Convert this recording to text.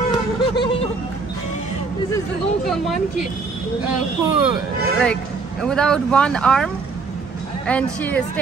This is the local monkey who, like, without one arm, and she